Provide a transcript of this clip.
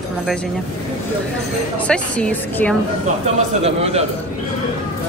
В магазине. Сосиски.